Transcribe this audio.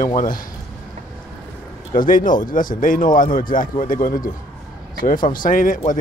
Want to, because they know, listen, they know I know exactly what they're going to do. So if I'm saying it, what